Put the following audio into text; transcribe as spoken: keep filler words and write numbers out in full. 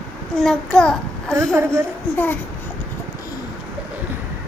नको. कर कर कर.